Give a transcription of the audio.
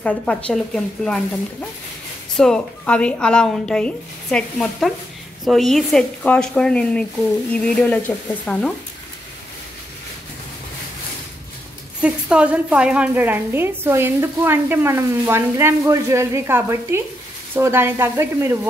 కాదు, పచ్చలు కెంపులు అంటాం కదా, సో అవి అలా ఉంటాయి సెట్ మొత్తం. సో ఈ సెట్ కాస్ట్ కూడా నేను మీకు ఈ వీడియోలో చెప్పేస్తాను. 6500 అండి. సో ఎందుకు అంటే మనం 1 gram gold jewellery కాబట్టి సో దానికి తగ్గట్టు మీరు.